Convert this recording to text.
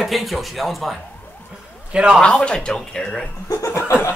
Pink Yoshi, that one's mine. Get off. You know how much I don't care, right?